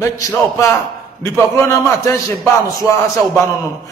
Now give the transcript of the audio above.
Mɛkyerɛ wo paa. Nipa korɔ no ama attention baa no so ara sɛ wo ba no.